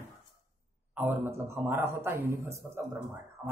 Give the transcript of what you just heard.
Our मतलब हमारा होता है, यूनिवर्स मतलब ब्रह्मांड।